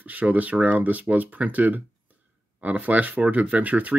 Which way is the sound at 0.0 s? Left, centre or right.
Right.